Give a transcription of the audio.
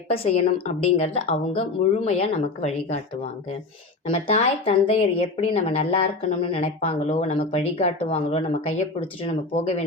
எப்போ செய்யணும் அப்படிங்கிறத அவங்க முழுமையாக நமக்கு வழிகாட்டுவாங்க. நம்ம தாய் தந்தையர் எப்படி நம்ம நல்லா இருக்கணும்னு நினைப்பாங்களோ, நமக்கு வழிகாட்டுவாங்களோ, நம்ம கையை பிடிச்சிட்டு நம்ம போக வேண்டிய.